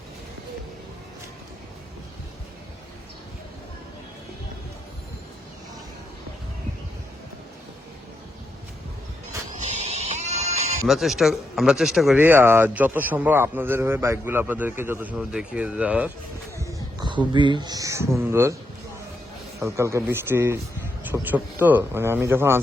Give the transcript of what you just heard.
আমরা চেষ্টা করি যত সম্ভব আপনাদের হয়ে বাইকগুলো আপনাদেরকে যত সম্ভব দেখিয়ে দেওয়ার। খুবই সুন্দর, হালকা হালকা বৃষ্টি ছোপ ছোপ তো, মানে আমি যখন।